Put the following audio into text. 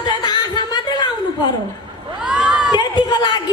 त आँखा मात्रै लाउनु पर्यो, त्यतिको लागि।